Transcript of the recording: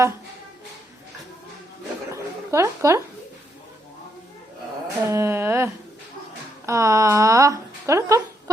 করো করো, করো করো।